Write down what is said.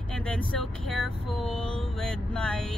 And then so careful with my